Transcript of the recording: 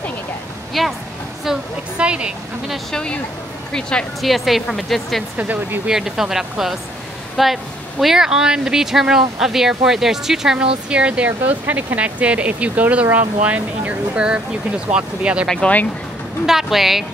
Again. Yes, so exciting. I'm gonna show you PreCheck TSA from a distance because it would be weird to film it up close. But we're on the B terminal of the airport. There's two terminals here. They're both kind of connected. If you go to the wrong one in your Uber, you can just walk to the other by going that way.